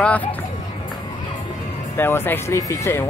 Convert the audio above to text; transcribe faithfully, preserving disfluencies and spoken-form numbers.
That was actually featured in